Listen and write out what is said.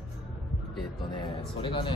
それがね。